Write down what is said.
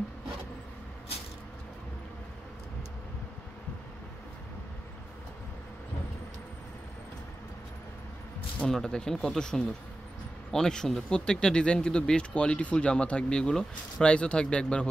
ওড়নাটা দেখেন কত সুন্দর, অনেক সুন্দর। প্রত্যেকটা ডিজাইন কিন্তু বেস্ট কোয়ালিটিফুল জামা থাকবে এগুলো, প্রাইসও থাকবে একবার।